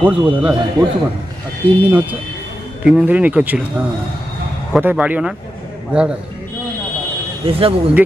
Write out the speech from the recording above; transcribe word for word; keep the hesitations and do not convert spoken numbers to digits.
পরশু বোধ হয় না, পরশু কেন, আর তিন দিন হচ্ছে। তিন দিন ধরে নিখোঁজ ছিল। হ্যাঁ। কোথায় বাড়ি ওনার? বেড়ায়। দিয়ে।